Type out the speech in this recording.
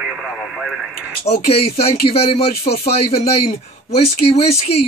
Bravo, 5 and 9. Okay, thank you very much for 5 and 9. Whiskey, Whiskey.